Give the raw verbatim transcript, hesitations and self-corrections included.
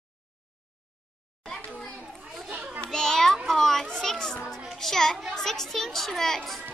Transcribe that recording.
There are six shirts, sixteen shirts.